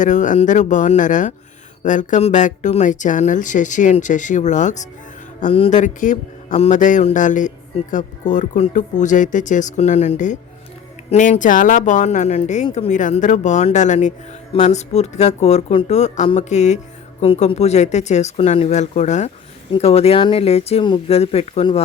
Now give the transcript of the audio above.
అందరూ బాగున్నారా? Welcome back to my channel Shashi and Shashi vlogs. అందరికీ అమ్మదై ఉండాలి ఇంకా కోరుకుంటూ పూజ అయితే చేసుకున్నానండి. నేను చాలా బాగున్నానండి. ఇంకా మీరందరూ బాగుండాలని మనస్ఫూర్తిగా కోరుకుంటూ అమ్మకి కుంకుమ పూజ అయితే చేసుకున్నాను ఇవాళ కూడా. ఇంకా ఉదయాన్నే లేచి ముగ్గది పెట్టుకొని.